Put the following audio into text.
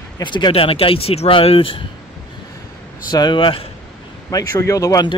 You have to go down a gated road. So make sure you're the one